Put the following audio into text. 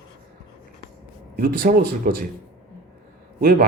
루트 3으로 쓸 거지. 왜?